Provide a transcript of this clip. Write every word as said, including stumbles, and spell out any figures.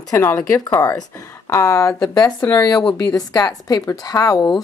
ten dollar gift cards. Uh, the best scenario would be the Scott's paper towels.